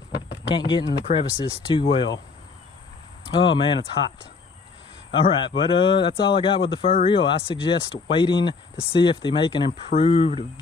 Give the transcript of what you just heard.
Can't get in the crevices too well. Oh man, it's hot. All right, but that's all I got with the FurReal. I suggest waiting to see if they make an improved